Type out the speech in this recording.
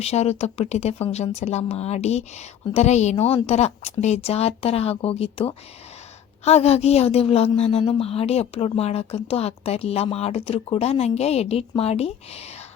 ಹುಷಾರು ತಪ್ಪಿಟ್ಟಿದೆ. ಫಂಕ್ಷನ್ಸ್ ಎಲ್ಲ ಮಾಡಿ ಒಂಥರ ಏನೋ ಒಂಥರ ಬೇಜಾರು ಥರ ಆಗೋಗಿತ್ತು. ಹಾಗಾಗಿ ಯಾವುದೇ ವ್ಲಾಗ್ನ ನಾನು ಮಾಡಿ ಅಪ್ಲೋಡ್ ಮಾಡೋಕ್ಕಂತೂ ಆಗ್ತಾಯಿರಲಿಲ್ಲ. ಮಾಡಿದ್ರೂ ಕೂಡ ನನಗೆ ಎಡಿಟ್ ಮಾಡಿ.